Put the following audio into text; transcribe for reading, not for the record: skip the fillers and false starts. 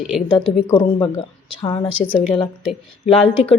एकदा तुम्ही करून बघा, छान अशी चवीला लागते. लाल तिखट.